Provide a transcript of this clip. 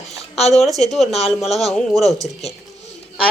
அதோடு சேர்த்து ஒரு 4 மிளகாவும் ஊற வச்சுருக்கேன்.